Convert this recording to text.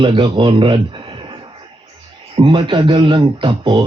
Talaga, Conrad. Matagal nang tapos.